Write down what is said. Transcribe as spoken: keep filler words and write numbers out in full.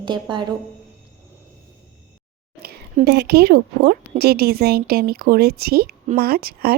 পারো। ব্যাগের ওপর যে ডিজাইনটা আমি করেছি, মাছ আর।